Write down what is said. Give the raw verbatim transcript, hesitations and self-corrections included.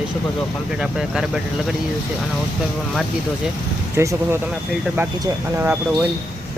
જોઈ શકો છો, કમ્પ્લીટ આપણે કાર્બેટર લગાડી દીધું છે અને હોસ પાઇપ પણ મારી દીધો છે. જોઈ શકો છો તમે, ફિલ્ટર બાકી છે અને હવે આપણે ઓઇલ.